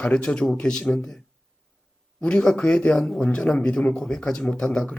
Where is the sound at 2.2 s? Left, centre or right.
Centre.